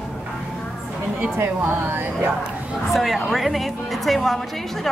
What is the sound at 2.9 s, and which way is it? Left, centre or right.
A woman's voice, centre.